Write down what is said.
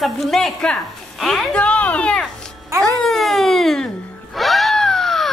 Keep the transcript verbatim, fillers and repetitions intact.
Essa boneca! É minha! Hum.